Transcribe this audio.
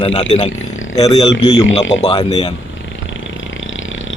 Na natin ang aerial view yung mga pabahay na yan.